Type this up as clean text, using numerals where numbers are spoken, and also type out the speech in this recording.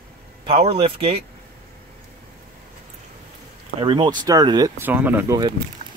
Power liftgate. I remote started it, so I'm going to go ahead and